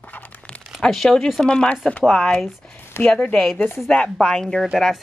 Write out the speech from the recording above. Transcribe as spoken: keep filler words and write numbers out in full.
I showed you some of my supplies the other day. This is that binder that I